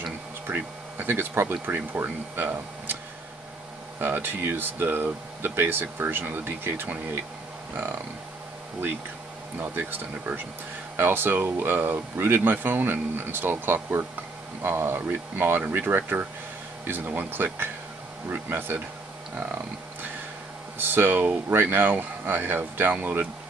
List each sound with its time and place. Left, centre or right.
0.0 s a sound: right
2.0 s speech: right
4.0 s speech: right
9.6 s speech: right
19.3 s a sound: right
20.7 s speech: right